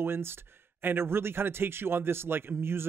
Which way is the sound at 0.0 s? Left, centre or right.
Right.